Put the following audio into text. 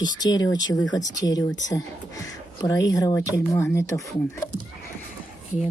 Стерео чи выход стерео, це проигрыватель, магнитофон.